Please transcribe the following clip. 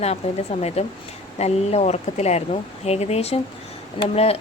40-ന്റെ സമയത്തും നല്ല ഉറക്കത്തിലായിരുന്നു. ഏകദേശം നമ്മൾ